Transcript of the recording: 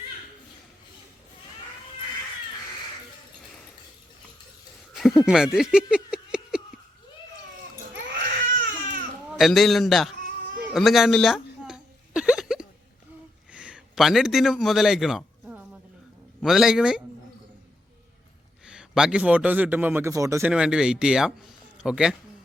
മതി. എന്തെങ്കിലും ഉണ്ടാ? ഒന്നും കാണില്ല. പണിയെടുത്തിന് മുതലായിക്കണോ? മുതലായിക്കണേ. ബാക്കി ഫോട്ടോസ് കിട്ടുമ്പോൾ നമുക്ക് ഫോട്ടോസിന് വേണ്ടി വെയിറ്റ് ചെയ്യാം. ഓക്കെ.